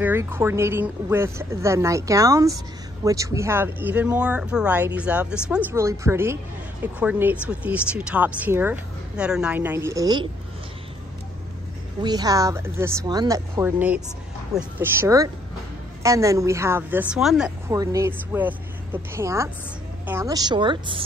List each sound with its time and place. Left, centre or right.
0.0 s speech: centre
12.0 s speech: centre